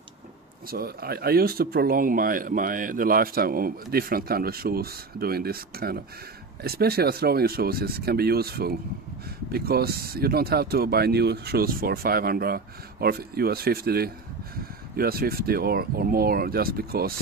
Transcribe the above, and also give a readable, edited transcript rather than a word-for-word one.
So I used to prolong the lifetime of different kind of shoes doing this kind of, especially throwing shoes. It can be useful because you don't have to buy new shoes for 500 or US 50 or more just because.